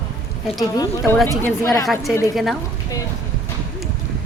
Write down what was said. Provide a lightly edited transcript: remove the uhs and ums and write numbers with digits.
Tiffin. তো ওরা chicken সিঙ্গারা খাচ্ছে, দেখে নাও।